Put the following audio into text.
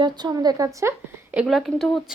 যাচ্ছ আমাদের কাছে। এগুলো কিন্তু হচ্ছে।